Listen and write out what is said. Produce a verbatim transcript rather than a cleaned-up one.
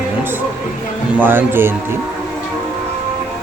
Friends, Hanuman Jayanti.